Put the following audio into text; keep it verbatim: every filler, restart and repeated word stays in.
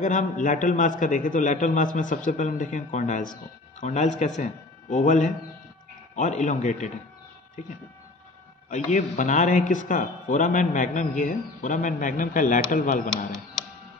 अगर हम लैटरल मास का देखें तो लैटरल मास में सबसे पहले हम देखेंगे कॉन्डाइल्स को। कॉन्डाइल्स कैसे हैं? ओवल है और इलोंगेटेड है, ठीक है। और ये बना रहे हैं किसका? फोरामेन मैग्नम, ये है फोरामेन मैग्नम का लैटरल वाल बना रहे हैं।